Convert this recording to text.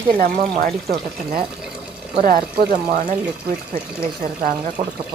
நம்ம மாடி தோட்டத்தில் ஒரு அற்புதமான லிக்விட் ஃபெர்டிலைசர் தாங்க கொடுக்க.